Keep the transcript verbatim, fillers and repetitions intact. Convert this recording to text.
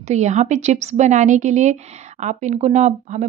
तो यहाँ पे चिप्स बनाने के लिए आप इनको ना हमें।